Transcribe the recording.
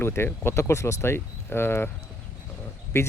అడిగితే కొత్త కోర్సులు వస్తాయి. పీజీ.